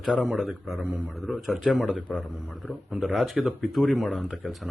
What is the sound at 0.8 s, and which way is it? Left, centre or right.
Speech, centre.